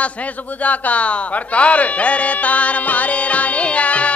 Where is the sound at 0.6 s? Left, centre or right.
Left.